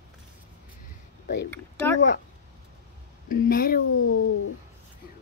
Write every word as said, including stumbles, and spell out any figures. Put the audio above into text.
But Dark. We want metal.